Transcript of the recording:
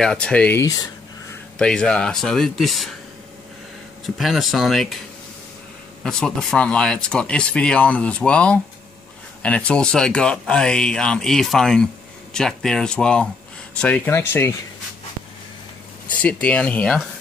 CRTs these are. So this, it's a Panasonic. That's what the front layout's got S-video on it as well. And it's also got a earphone jack there as well. So you can actually sit down here.